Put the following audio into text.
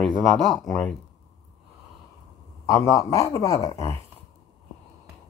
Reason I don't, right? I'm not mad about it. Right?